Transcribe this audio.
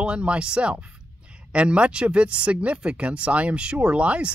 And myself, and much of its significance, I am sure, lies